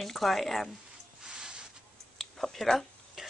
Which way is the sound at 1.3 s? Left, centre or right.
Centre.